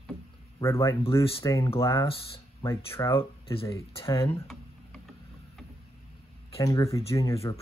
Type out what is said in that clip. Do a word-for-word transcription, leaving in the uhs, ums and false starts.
Red, white, and blue stained glass. Mike Trout is a ten. Ken Griffey Junior is